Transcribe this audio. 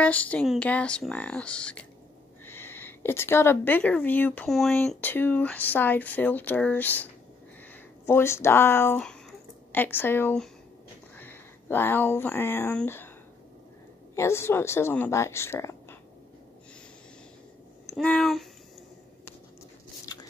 Interesting gas mask. It's got a bigger viewpoint, two side filters, voice dial, exhale valve, and yeah, this is what it says on the back strap. Now,